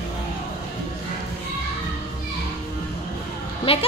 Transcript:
میں کہیا۔